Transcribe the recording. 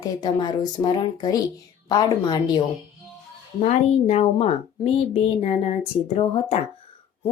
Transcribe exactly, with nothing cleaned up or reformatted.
તમારું સ્મરણ કરી પાડ માંડ્યો. મારી નાવમાં મેં બે નાના છિદ્રો હતા.